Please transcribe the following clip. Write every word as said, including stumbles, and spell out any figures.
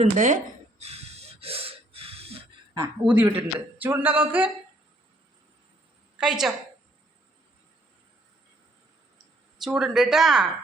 ഉണ്ട്. ആ, ഊതി വിട്ടിട്ടുണ്ട്. ചൂടുണ്ടോ നോക്ക്. കഴിച്ചോ. ചൂടുണ്ട് കേട്ടാ.